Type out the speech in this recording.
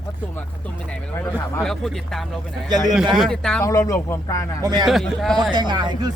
เขาตุ่มอ่ะเขาตุ่มไปไหนไปแล้ว ไม่ต้องถามว่า แล้วผู้ติดตามเราไปไหน อย่าลืมนะ ผู้ติดตาม ต้องรวบรวมความกล้านะ บ่แม่นคนแต่งงานคือ